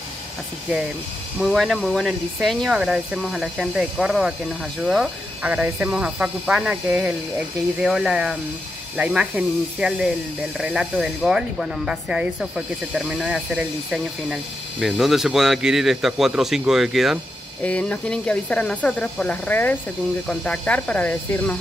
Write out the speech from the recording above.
Así que muy bueno, muy bueno el diseño. Agradecemos a la gente de Córdoba que nos ayudó. Agradecemos a Facu Pana, que es el que ideó la imagen inicial del relato del gol. Y bueno, en base a eso fue que se terminó de hacer el diseño final. Bien, ¿dónde se pueden adquirir estas 4 o 5 que quedan? Nos tienen que avisar a nosotros por las redes, se tienen que contactar para decirnos.